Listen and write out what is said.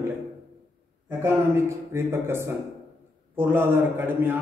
Economic repercussion, பொருளாதார கடுமையான.